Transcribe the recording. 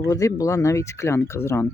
Води була навіть склянка зранку.